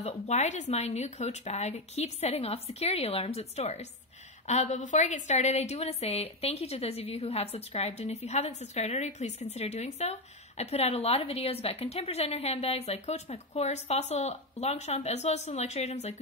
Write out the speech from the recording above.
Why does my new Coach bag keep setting off security alarms at stores? But before I get started, I do want to say thank you to those of you who have subscribed, and if you haven't subscribed already, please consider doing so. I put out a lot of videos about contemporary designer handbags like Coach, Michael Kors, Fossil, Longchamp, as well as some luxury items like